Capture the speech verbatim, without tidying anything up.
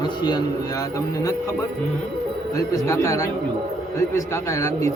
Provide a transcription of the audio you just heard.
રશિયાનું આ તમને નથી ખબર? અલ્પેશ કાકા રાખ્યું, અલ્પેશ કાકાએ રાખી દીધું.